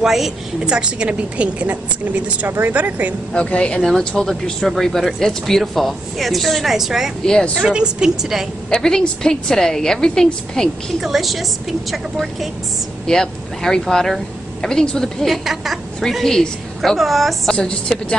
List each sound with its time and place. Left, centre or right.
0.0 s a woman's voice: centre; by 3.2 s right
3.3 s a woman's voice: centre
8.6 s a woman's voice: centre
17.6 s a woman's voice: centre